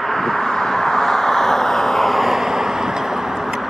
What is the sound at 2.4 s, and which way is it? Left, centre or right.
Vehicle, centre.